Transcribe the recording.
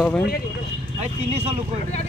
ପାଇଁ? ଭାଇ, 300 ଲୋକ।